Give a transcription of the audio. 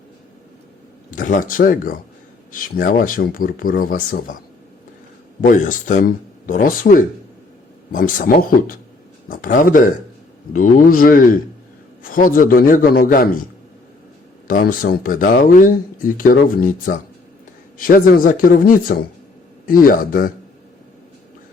Dlaczego? Śmiała się purpurowa sowa. Bo jestem dorosły. Mam samochód. Naprawdę duży. Wchodzę do niego nogami. Tam są pedały i kierownica. Siedzę za kierownicą i jadę.